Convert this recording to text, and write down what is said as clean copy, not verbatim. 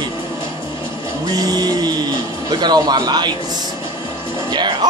Wee. Look at all my lights. Yeah.